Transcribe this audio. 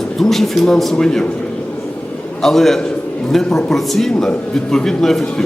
Дуже фінансово ємка, але непропорційна, відповідно ефективна.